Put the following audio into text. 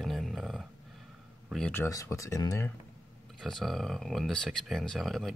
And then readjust what's in there, because when this expands out, it like